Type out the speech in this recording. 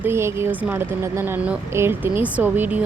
ಹೇಗೆ ಯೂಸ್ ಮಾಡೋದು ಅನ್ನೋದನ್ನ ನಾನು ಹೇಳ್ತೀನಿ. So video.